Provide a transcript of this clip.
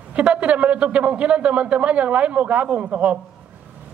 Kita tidak menutup kemungkinan teman-teman yang lain mau gabung, Tohop.